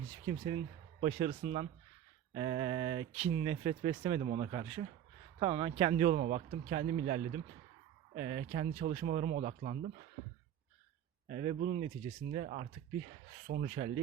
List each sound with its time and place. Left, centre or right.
0.3 s speech: right
11.3 s speech: right